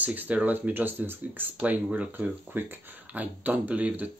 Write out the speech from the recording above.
There, let me just explain real quick. I don't believe that.